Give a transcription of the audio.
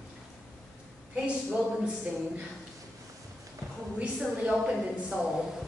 Pace Wildenstein, who recently opened in Seoul,